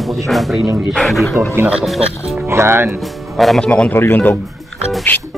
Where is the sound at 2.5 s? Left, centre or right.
Right.